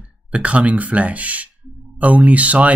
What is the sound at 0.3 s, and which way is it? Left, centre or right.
Speech, right.